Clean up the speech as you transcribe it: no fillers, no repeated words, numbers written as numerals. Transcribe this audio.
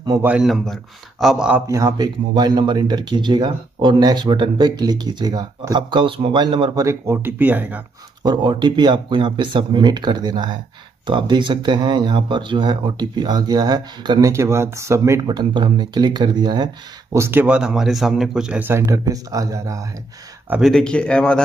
Mobile number. अब आप यहाँ पे एक mobile number inter कीजिएगा और नेक्स्ट बटन पे क्लिक कीजिएगा। तो आपका उस मोबाइल नंबर पर एक OTP आएगा और OTP आपको यहाँ पे सबमिट कर देना है। तो आप देख सकते हैं यहाँ पर जो है OTP आ गया है। करने के बाद सबमिट बटन पर हमने क्लिक कर दिया है। उसके बाद हमारे सामने कुछ ऐसा इंटरफेस आ जा रहा है। अभी देखिए एम आधार।